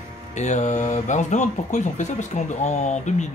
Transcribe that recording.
Et on se demande pourquoi ils ont fait ça, parce qu'en